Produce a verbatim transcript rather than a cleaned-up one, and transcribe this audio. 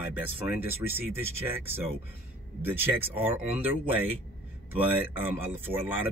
My best friend just received his check, so the checks are on their way. But um, for a lot of